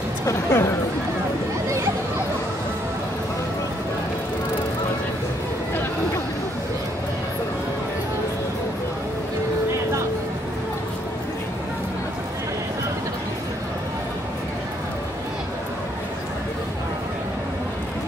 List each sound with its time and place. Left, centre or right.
0.2 s speech: left